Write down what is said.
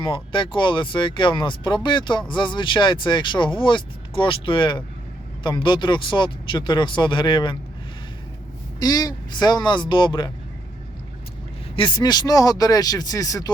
Те колесо, яке в нас пробито, зазвичай це якщо гвоздь, коштує там до 300-400 гривень. І все в нас добре. І смішного, до речі, в цій ситуації.